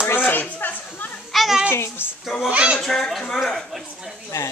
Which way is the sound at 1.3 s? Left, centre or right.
Centre.